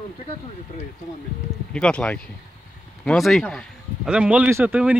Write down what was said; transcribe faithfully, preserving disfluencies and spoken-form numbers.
यह कत लायक मान सा। अच्छा मौलवी साहब, तुम।